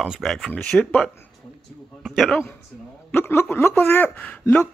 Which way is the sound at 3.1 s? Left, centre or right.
Left.